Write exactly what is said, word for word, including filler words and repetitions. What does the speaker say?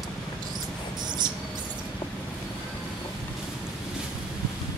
(no speech)